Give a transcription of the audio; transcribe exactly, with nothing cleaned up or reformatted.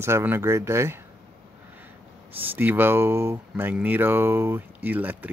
Having a great day. Stevo Magneto Electric.